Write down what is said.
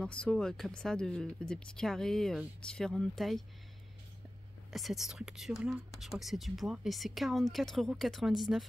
Morceaux comme ça, des petits carrés, différentes tailles. Cette structure-là, je crois que c'est du bois. Et c'est 44,99 €.